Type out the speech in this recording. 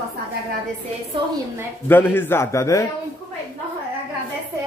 Só sabe agradecer sorrindo, né? Dando risada, né? É o único meio de nós agradecer.